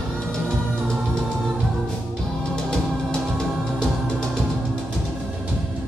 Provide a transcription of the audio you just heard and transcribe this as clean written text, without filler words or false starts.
(no speech)